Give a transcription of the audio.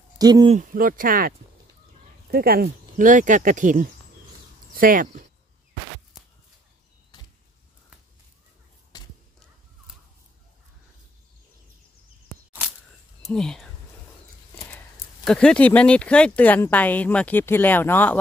กินรสชาติคือกันเลยกับกระถิน แซ่บ นี่ ก็คือที่แม่นิดเคยเตือนไปเมื่อคลิปที่แล้วเนาะ